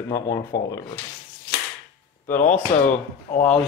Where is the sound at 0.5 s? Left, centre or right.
Left.